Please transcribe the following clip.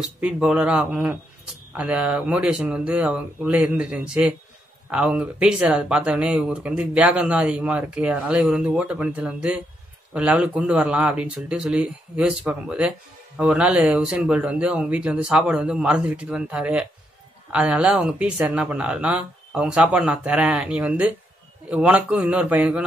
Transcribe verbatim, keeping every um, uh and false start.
Speed பவுலராக ஆகணும், அந்த motivation வந்து அவங்க உள்ளே இருந்துட்டு இருந்துச்சு. அவங்க பிடி சார் அதை பார்த்தோன்னே இவருக்கு வந்து வேகம் தான் அதிகமாக இருக்குது, அதனால் இவர் வந்து ஓட்டப்பந்தயத்தில் வந்து ஒரு லெவலுக்கு கொண்டு வரலாம் அப்படின்னு சொல்லிட்டு சொல்லி யோசிச்சு பார்க்கும்போது ஒரு நாள் உசேன் போல்ட் வந்து அவங்க வீட்டில் வந்து சாப்பாடு வந்து மறந்து விட்டுட்டு வந்துட்டார். அதனால் அவங்க பிடி சார் என்ன பண்ணாருன்னா, அவங்க சாப்பாடு நான் தரேன், நீ வந்து உனக்கும் இன்னொரு பையனுக்கும்.